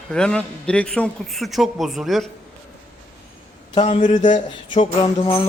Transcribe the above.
Renault direksiyon kutusu çok bozuluyor. Tamiri de çok randımanlı.